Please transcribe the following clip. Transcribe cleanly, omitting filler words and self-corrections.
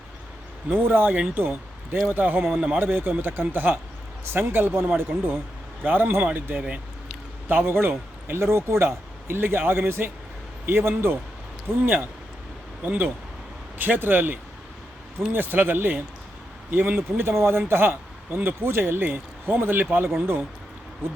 108 ದೇವತಾ ಹೋಮವನ್ನು ಮಾಡಬೇಕು ಎಂಬತಕ್ಕಂತಹ ಸಂಕಲ್ಪವನ್ನು ಮಾಡಿಕೊಂಡು ಪ್ರಾರಂಭ ಮಾಡಿದ್ದೇವೆ. ತಾವುಗಳು ಎಲ್ಲರೂ ಕೂಡ ಇಲ್ಲಿಗೆ ಆಗಮಿಸಿ ಈ ಒಂದು ಪುಣ್ಯ ಒಂದು ಕ್ಷೇತ್ರದಲ್ಲಿ, ಪುಣ್ಯ ಸ್ಥಳದಲ್ಲಿ ಈ ಒಂದು ಪುಣ್ಯತಮವಾದಂತಹ ಒಂದು ಪೂಜೆಯಲ್ಲಿ, ಹೋಮದಲ್ಲಿ ಪಾಲ್ಗೊಂಡು.